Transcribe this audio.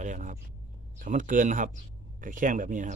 แล้วนะครับถ้ามันเกินนะครับก็แข้งแบบนี้นะครับ